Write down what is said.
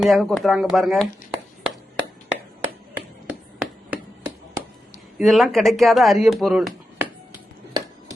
கொத்துறாங்க பாருங்க. இதெல்லாம் கிடைக்காத அரிய பொருள்.